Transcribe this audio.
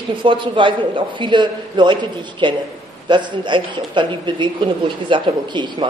Vorzuweisen und auch viele Leute, die ich kenne. Das sind eigentlich auch dann die Beweggründe, wo ich gesagt habe, okay, ich mache.